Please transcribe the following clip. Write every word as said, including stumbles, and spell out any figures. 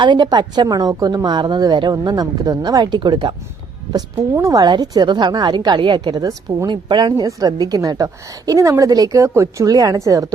അതിന്റെ പച്ച മണമൊക്കെ ഒന്ന് മാറുന്നത് വരെ ഒന്ന് നമുക്കിതൊന്ന് വഴറ്റി കൊടുക്കാം. അപ്പോൾ സ്പൂണ് വളരെ ചെറുതാണ്, ആരും കളിയാക്കരുത്. സ്പൂൺ ഇപ്പോഴാണ് ഞാൻ ശ്രദ്ധിക്കുന്നത് കേട്ടോ. ഇനി നമ്മളിതിലേക്ക് കൊച്ചുള്ളിയാണ് ചേർത്ത്.